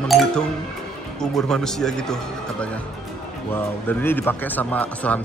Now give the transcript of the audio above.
Menghitung umur manusia gitu katanya. Wow, dan ini dipakai sama asuransi.